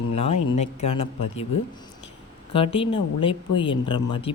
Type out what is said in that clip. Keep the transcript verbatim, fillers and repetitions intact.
இன்னைக்கான பதிவு கடின உழைப்பு என்ற மதிப்பு.